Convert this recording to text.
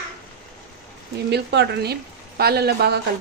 ఈ మిల్క్ పౌడర్ని పాలల్లో బాగా.